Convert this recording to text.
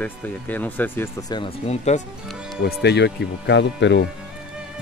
Esta y aquella, no sé si estas sean las juntas o esté yo equivocado, pero.